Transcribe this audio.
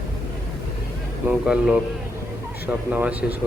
নৌকার লোক সব নামা শেষ।